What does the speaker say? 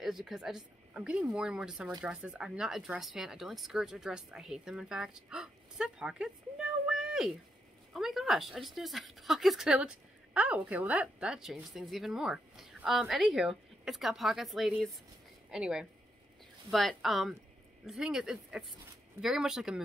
Is because I'm getting more and more into summer dresses. I'm not a dress fan. I don't like skirts or dresses. I hate them, in fact. Does that have pockets? No way! Oh my gosh. I just noticed I had pockets because I looked... Oh, okay. Well, that changes things even more. Anywho, it's got pockets, ladies. Anyway. But the thing is, it's very much like a